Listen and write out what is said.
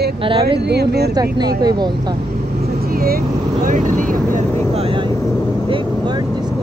Arabic दूर दूर तक नहीं कोई बोलता। सच्ची एक वर्ड नहीं हमें अरबी का आया, एक वर्ड जिसको।